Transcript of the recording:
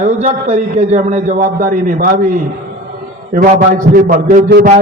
આયોજક તરીકે જેમણે જવાબદારી નિભાવી એવા ભાઈ શ્રી બળદેવજીભાઈ.